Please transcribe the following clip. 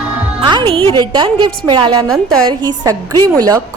आणि return gifts मिळाल्यानंतर ही सगळी मुलं.